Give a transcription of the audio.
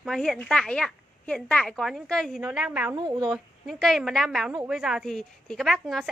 Mà hiện tại có những cây thì nó đang báo nụ rồi. Những cây mà đang báo nụ bây giờ thì các bác sẽ.